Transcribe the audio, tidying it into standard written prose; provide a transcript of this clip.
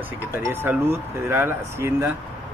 Secretaría de Salud Federal, Hacienda.